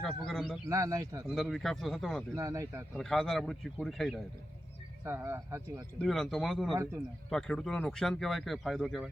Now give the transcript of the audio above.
વિકાસ વગર અંદર? ના, નહીં થતો. અંદર વિકાસ તો થતો નથી. ના, નહીં થતો. અને ખાતર આપણું ચીકુડી ખાઈ જાય છે. હા, સાચી વાત છે. દિવેલાને તો મળતું નથી. મળતું નહીં. તો આ ખેડૂતોને નુકસાન કહેવાય કે ફાયદો કહેવાય?